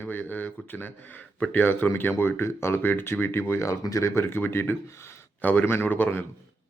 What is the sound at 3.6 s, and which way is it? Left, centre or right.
Speech, left.